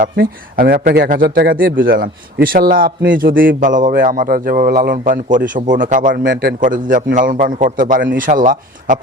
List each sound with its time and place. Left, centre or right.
0.0 s a man's voice: right
3.6 s a man's voice: right